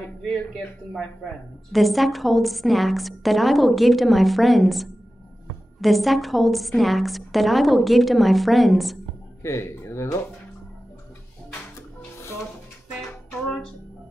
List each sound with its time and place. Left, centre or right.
1.7 s a woman's voice: centre
9.4 s speech: left